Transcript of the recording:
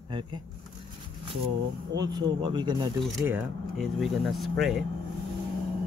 Okay, so also what we're gonna do here is we're gonna spray.